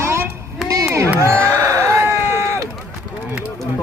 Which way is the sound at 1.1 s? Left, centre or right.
Right.